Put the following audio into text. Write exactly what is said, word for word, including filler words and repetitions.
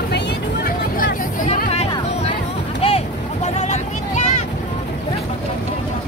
Eh, apa duitnya?